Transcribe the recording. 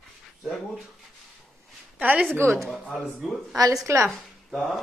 Sehr gut. Alles gut. Alles gut. Alles klar. Da.